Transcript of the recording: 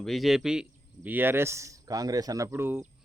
BJP, BRS, Congress అన్నప్పుడు.